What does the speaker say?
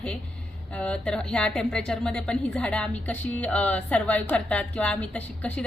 आहे. तर ह्या टेम्परेचरमध्ये पण ही झाडं आम्ही कशी सर्वाईव्ह करतात किंवा आम्ही तशी कशी.